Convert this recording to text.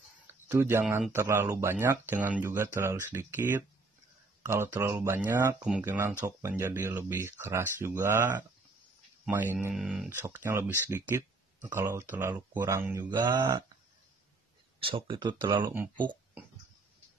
Itu jangan terlalu banyak, jangan juga terlalu sedikit. Kalau terlalu banyak kemungkinan sok menjadi lebih keras juga, mainin soknya lebih sedikit. Kalau terlalu kurang juga sok itu terlalu empuk.